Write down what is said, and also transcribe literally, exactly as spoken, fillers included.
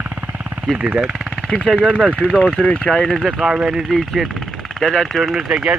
Gizliden. Kimse görmez. Şurada oturun, çayınızı kahvenizi için. Dedektörünüzle gez.